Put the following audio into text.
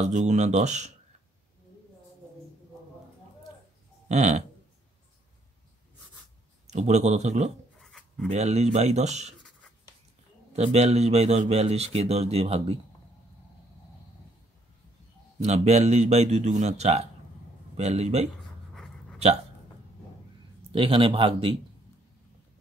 দুগুণা 10, হ্যাঁ, উপরে কত থাকলো? 42/10। তা 42/10, 42কে 10 দিয়ে ভাগ দিই না, 42/2 দুগুণা 4, 42/4। তো এখানে ভাগ দিই।